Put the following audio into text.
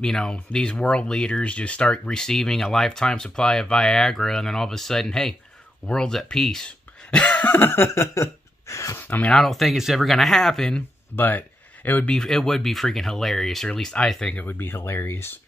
You know, these world leaders just start receiving a lifetime supply of Viagra, and then all of a sudden, hey, world's at peace. I mean, I don't think it's ever going to happen, but it would be freaking hilarious, or at least I think it would be hilarious.